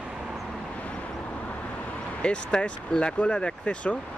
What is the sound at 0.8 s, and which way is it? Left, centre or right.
Vehicle, left.